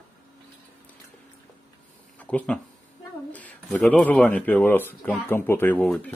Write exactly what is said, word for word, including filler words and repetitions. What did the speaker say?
Вкусно? Нормально. Загадал желание первый раз ком- компота его выпить?